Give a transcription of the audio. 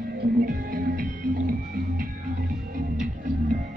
(no speech)